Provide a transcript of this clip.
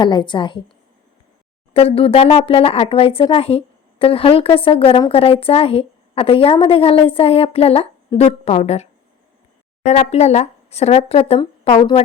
घालायचं आहे. तर दुधाला आपल्याला आटवायचं नाही, तर हलकंसं गरम करायचं आहे. आता यामध्ये घालायचं आहे आपल्याला दूध पावडर. तर आपल्याला सर्वात प्रथम पाऊण.